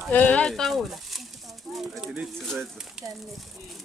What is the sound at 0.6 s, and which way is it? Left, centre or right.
Speech, centre.